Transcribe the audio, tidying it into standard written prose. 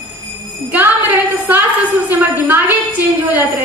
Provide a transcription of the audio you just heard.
गांव में रहे तो सास ससुर से हमार दिमागे चेंज हो जात रहे।